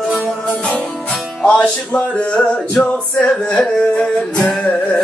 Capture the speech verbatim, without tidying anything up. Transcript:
Aşıkları çok severler.